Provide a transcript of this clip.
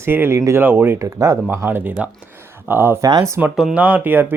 Serial இண்டிவிஜுவலாக ஓடிட்டுருக்குன்னா அது மகாநதி தான். ஃபேன்ஸ் மட்டும்தான் டிஆர்பி.